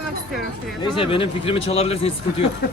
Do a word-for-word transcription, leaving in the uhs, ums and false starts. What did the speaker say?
İstiyorum şuraya. Neyse, benim fikrimi çalabilirsin, hiç sıkıntı yok.